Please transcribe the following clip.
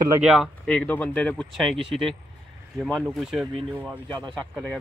लग्या एक दो बंदे ते पूछा ही किसी ते, जे मानू कुछ भी नहीं हुआ भी ज़्यादा शक लग्या।